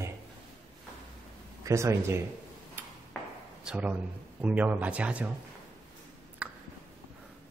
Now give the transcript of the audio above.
그래서 이제 저런 운명을 맞이하죠.